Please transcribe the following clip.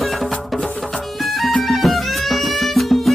(no speech)